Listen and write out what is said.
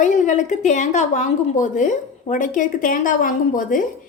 கோயில்களுக்கு தேங்காய் வாங்கும்போது, உடைக்கிறதுக்கு தேங்காய் வாங்கும்போது.